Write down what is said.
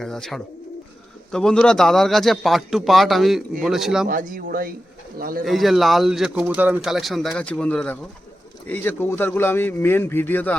আছে, ছাড়ো। তো বন্ধুরা, দাদার কাছে part two part আমি বলেছিলাম। বাজি ওড়াই লালের। এই যে লাল যে কবুতর আমি কালেকশন দেখাচ্ছি বন্ধুরা, দেখো এই যে কবুতরগুলো আমি মেন ভিডিওতে।